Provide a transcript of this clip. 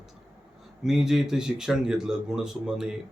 मी जे इथे शिक्षण घेतलं गुणसुमने.